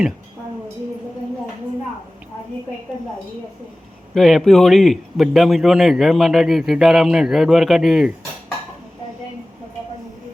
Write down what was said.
પણ હોળી એટલે કંઈ લાગુ ના આવે. આજે કંઈક જ લાગી હશે. તો હેપી હોળી બધા મિત્રોને, જય માતાજી, સીતારામને જય દ્વારકાધીશ. અત્યારે જઈને બટાકા ડુંગળી.